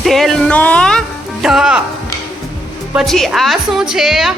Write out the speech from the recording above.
ઢેલનો ઢ. પછી આ શું છે?